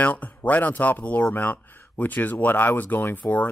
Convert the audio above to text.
Mount right on top of the lower mount, which is what I was going for.